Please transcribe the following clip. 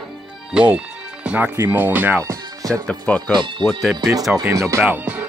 Whoa, knock him on out. Shut the fuck up, what that bitch talking about?